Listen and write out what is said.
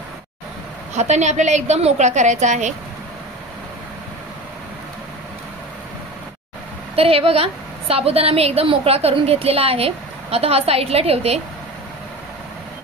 हाताने आपल्याला एकदम मोकळा करायचा आहे. तर हे बघा, साबुदाणा मी एकदम मोकळा करून घेतलेला आहे. आता हा साईडला ठेवते.